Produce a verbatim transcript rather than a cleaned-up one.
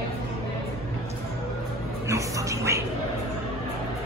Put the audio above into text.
No fucking way.